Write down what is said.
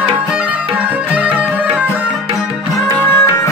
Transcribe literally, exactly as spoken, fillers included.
(no speech)